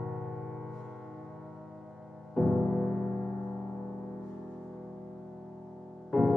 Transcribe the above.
(no speech)